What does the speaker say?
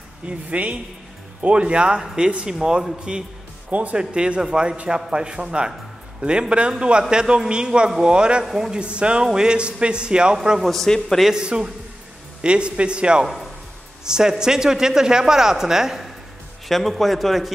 E vem olhar esse imóvel que com certeza vai te apaixonar. Lembrando, até domingo agora, condição especial para você, preço especial. 780 já é barato, né? Chame o corretor aqui.